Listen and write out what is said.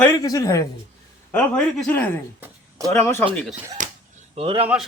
ভয়ের কিছু হয়ে যায়, ওরা ভয়ের কিছু হয়ে যায়। ওরা আমার সব নিয়ে গেছে, ওরা আমার।